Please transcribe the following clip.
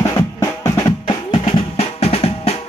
(no speech)